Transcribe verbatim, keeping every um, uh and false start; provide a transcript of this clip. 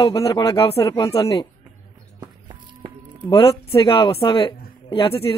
बंदरपाडा गाव सरपंचांनी भरत सेगा वसावे यांचे.